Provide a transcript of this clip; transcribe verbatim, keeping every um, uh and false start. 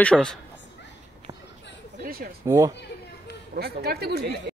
Еще раз. Покажи еще раз. Во. Как, как ты будешь бить?